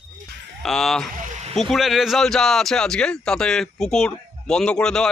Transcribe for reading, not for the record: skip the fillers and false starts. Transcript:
পুকুরের রেজাল্ট যা আছে আজকে, তাতে পুকুর বন্ধ করে দেওয়া।